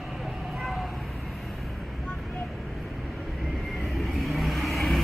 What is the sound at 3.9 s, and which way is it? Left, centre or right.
Vehicle, centre.